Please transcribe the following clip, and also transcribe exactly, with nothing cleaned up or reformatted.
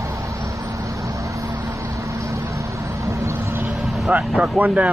All right, truck one down.